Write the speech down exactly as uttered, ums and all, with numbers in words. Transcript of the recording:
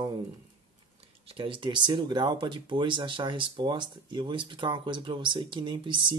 Acho que é de terceiro grau, para depois achar a resposta. E eu vou explicar uma coisa para você que nem precisa.